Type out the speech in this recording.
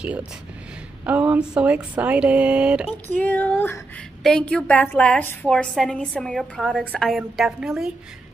Cute. Oh, I'm so excited. Thank you. Thank you, Bethlash, for sending me some of your products. I am definitely